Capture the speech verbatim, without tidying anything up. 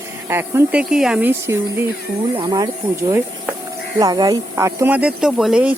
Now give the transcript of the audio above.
এখন থেকেই আমি শিউলি ফুল আমার পুজোয় লাগাই। আর তোমাদের তো বলেই।